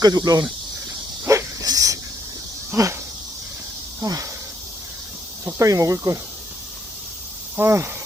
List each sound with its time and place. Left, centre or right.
0.0 s speech: right
1.2 s dog: right
1.6 s speech: right
4.0 s speech: right
5.5 s speech: right
7.5 s speech: right